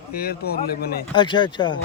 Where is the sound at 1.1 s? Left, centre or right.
Centre.